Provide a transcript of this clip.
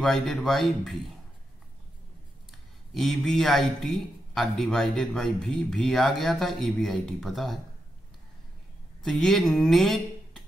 Divided by V, EBIT और divided by we, we आ गया था, EBIT पता है। तो ये नेट।